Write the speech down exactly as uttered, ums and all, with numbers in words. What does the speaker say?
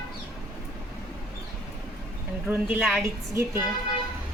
आणि रुंदीला अडीच घेते.